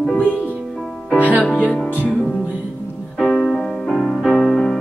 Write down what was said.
We have yet to win.